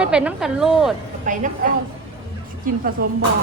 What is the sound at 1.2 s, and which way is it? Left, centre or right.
Speech, right.